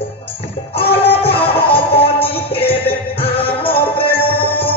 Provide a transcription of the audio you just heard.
ଅଲଗା ହବନି କେବେ ଆମ ପ୍ରେମ।